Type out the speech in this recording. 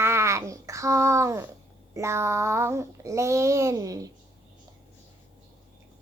านคล่อง ร้องเล่น